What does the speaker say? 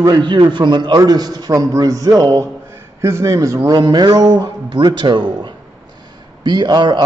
Right here from an artist from Brazil. His name is Romero Britto. Britto.